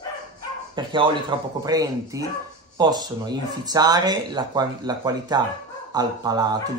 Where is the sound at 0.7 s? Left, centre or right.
Centre.